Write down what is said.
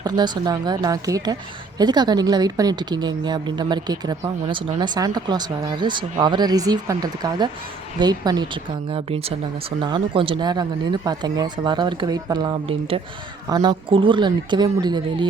அப்புறம் தான் சொன்னாங்க. நான் கேட்டேன், எதுக்காக நீங்களாம் வெயிட் பண்ணிட்டுருக்கீங்க இங்கே அப்படின்ற மாதிரி கேட்குறப்ப அவங்க என்ன சொன்னாங்கன்னா, சாண்டா கிளாஸ் வராரு, ஸோ அவரை ரிசீவ் பண்ணுறதுக்காக வெயிட் பண்ணிகிட்ருக்காங்க அப்படின்னு சொன்னாங்க. ஸோ நானும் கொஞ்சம் நேரம் அங்கே நின்று பார்த்தேங்க. ஸோ வர வரைக்கும் வெயிட் பண்ணலாம் அப்படின்ட்டு. ஆனால் குளிரில் நிற்கவே முடியல வெளியே.